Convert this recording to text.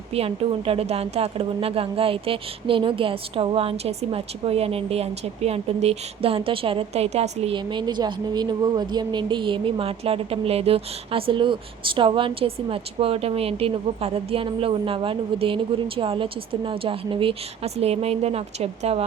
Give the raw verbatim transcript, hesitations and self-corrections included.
అంటూ ఉంటాడు. దాంతో అక్కడ ఉన్న గంగ అయితే నేను gas stove on చేసి మర్చిపోయానండి అని చెప్పి అంటుంది. దాంతో శరత్ అయితే అసలు ఏమైంది జాహ్నవి, నువ్వు ఉదయం నుండి ఏమీ మాట్లాడటం లేదు, అసలు స్టవ్ ఆన్ చేసి మర్చిపోవటం ఏంటి, నువ్వు పరధ్యానంలో ఉన్నావా, నువ్వు దేని గురించి ఆలోచిస్తున్నావు జాహ్నవి, అసలు ఏమైందో నాకు చెప్తావా?